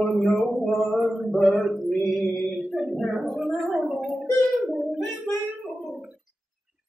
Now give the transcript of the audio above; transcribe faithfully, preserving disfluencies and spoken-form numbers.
No one but me.